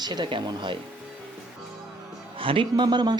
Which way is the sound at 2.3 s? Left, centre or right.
Right.